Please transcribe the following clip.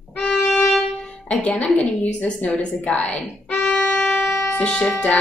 Again, I'm going to use this note as a guide. So shift down.